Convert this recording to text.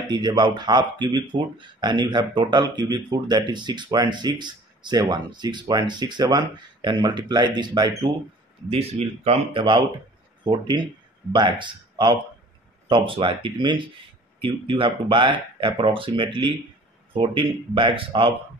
Is about half cubic foot, and you have total cubic foot, that is 6.67, and multiply this by 2, this will come about 14 bags of topsoil. It means you have to buy approximately 14 bags of